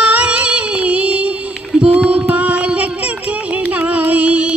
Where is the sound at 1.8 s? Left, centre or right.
Centre.